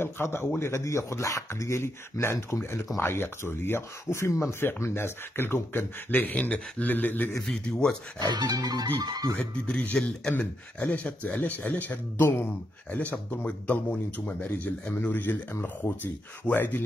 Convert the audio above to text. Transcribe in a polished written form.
القضاء هو اللي غادي ياخذ الحق ديالي من عندكم، لأنكم عيقتوا عليا. وفين ما نفيق من الناس كنلقاهم كان لايحين الفيديوهات، عادل الميلودي يهدد رجال الأمن. علاش هاد الظلم؟ علاش هاد الظلم؟ يظلموني نتوما مع رجال الأمن ورجال الأمن خوتي وعادل.